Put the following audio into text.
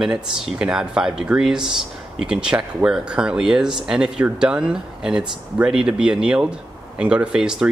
Minutes, you can add 5 degrees, you can check where it currently is, and if you're done and it's ready to be annealed and go to phase 3,